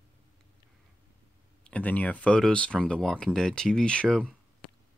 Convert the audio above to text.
And then you have photos from the Walking Dead TV show.